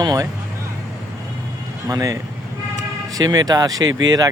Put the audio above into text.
সময় মানে সে মেয়েটা আর সেই বিয়ের আগে।